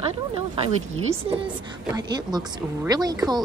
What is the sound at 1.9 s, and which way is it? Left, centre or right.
A woman's voice, centre.